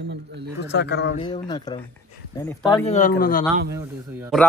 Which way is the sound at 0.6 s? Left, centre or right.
Left.